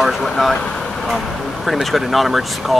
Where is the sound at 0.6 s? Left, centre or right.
Centre.